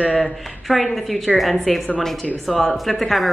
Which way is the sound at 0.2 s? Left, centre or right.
Centre.